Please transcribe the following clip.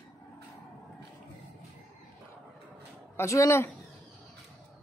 আসু এনে।